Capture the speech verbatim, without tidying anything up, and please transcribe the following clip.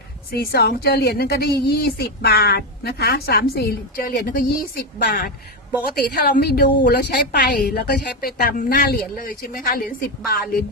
สี่สองเจอเหรียญนึงก็ได้ยี่สิบบาทนะคะสามสี่เจอเหรียญนึงก็ยี่สิบบาท ปกติถ้าเราไม่ดูเราใช้ไปเราก็ใช้ไปตามหน้าเหรียญเลยใช่ไหมคะเหรียญสิบบาทเหรียญ